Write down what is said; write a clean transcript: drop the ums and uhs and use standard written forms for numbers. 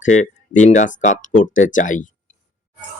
দিনরাত কাজ করতে চাই।